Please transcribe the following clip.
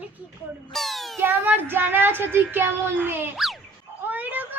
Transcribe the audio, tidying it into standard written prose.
কি করবো? কে আমার জানা আছে তুই কেমন মেয়ে। ওইরকম।